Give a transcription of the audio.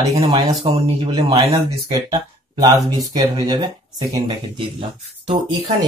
আর এখানে minus common নিয়েছি বলে মাইনাস বি স্কোয়ারটা plus B square হয়ে যাবে, সেকেন্ড ব্র্যাকেট দিয়ে দিলাম। তো এখানে।